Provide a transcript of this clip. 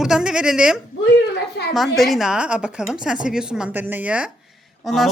Buradan ne verelim? Buyurun efendim. Mandalina. Al bakalım. Sen seviyorsun mandalinayı. Ondan